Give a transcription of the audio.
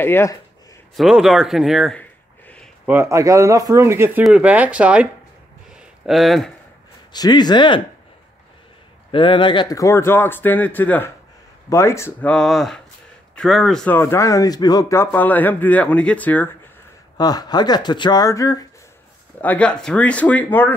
Yeah, it's a little dark in here, but I got enough room to get through the backside, and she's in. And I got the cords all extended to the bikes. Trevor's dyno needs to be hooked up. I'll let him do that when he gets here. I got the charger. I got three sweet.